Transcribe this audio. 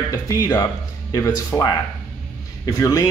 The feet up if it's flat. If you're leaning